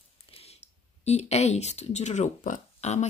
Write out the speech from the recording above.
E é isto, de roupa. A